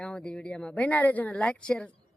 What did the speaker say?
ત્યાં સુધી વિડીયોમાં બન્યા રહેજો ને લાઈક, શેર.